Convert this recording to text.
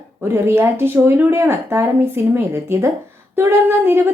ഒരു റിയാലിറ്റി ഷോയിലൂടെയാണ് താരം ഈ സിനിമയിലെത്തിയത്. തുടർന്ന് നിരവധി